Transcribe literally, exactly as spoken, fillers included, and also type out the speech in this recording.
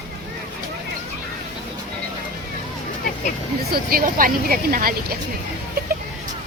सोच रही हूँ पानी में जाके नहा ले क्या।